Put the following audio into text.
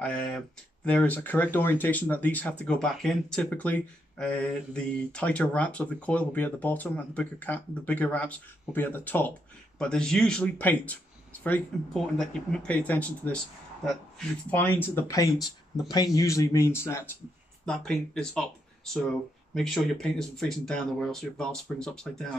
There is a correct orientation that these have to go back in. Typically, the tighter wraps of the coil will be at the bottom and the bigger wraps will be at the top. But there's usually paint. It's very important that you pay attention to this, that you find the paint, and the paint usually means that that paint is up. So make sure your paint isn't facing down or else your valve spring's upside down.